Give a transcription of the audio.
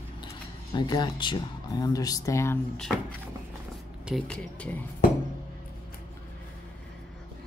I got you. I understand. Okay.